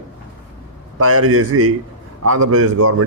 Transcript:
తయారు చేసి ఆంధ్రప్రదేశ్ గవర్నమెంట్.